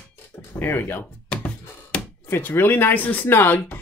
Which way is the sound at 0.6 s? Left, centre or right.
Left.